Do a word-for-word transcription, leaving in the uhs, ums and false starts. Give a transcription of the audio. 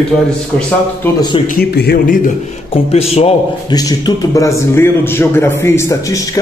Aires Scorsato, toda a sua equipe reunida com o pessoal do Instituto Brasileiro de Geografia e Estatística.